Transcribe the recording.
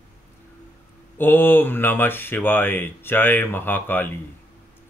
ओम नमः शिवाय, जय महाकाली।